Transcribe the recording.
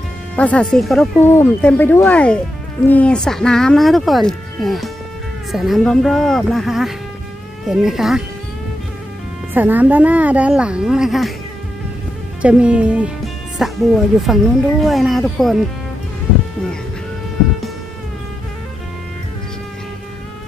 ปราสาทศรีขอรภูมิเต็มไปด้วยมีสระน้ำนะคะทุกคนเนี่ย สระน้ำล้อมรอบนะคะ เห็นไหมคะ สระน้ำด้านหน้าด้านหลังนะคะ จะมีสระบัวอยู่ฝั่งนู้นด้วยนะทุกคน เนี่ย